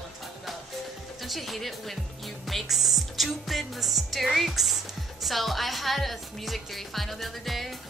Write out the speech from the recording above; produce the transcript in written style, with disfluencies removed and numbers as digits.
Talk about. Don't you hate it when you make stupid mistakes? So I had a music theory final the other day.